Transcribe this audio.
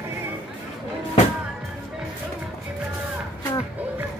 हाँ।